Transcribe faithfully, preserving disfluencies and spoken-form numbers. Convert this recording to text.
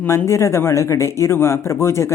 ಮಂದಿರದ ಒಳಗಡೆ ಇರುವ ಪ್ರಭು.